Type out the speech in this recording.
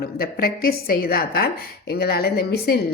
இந்த ப்ராக்டிஸ் செய்தால் தான் எங்களால் இந்த மிஷினில்.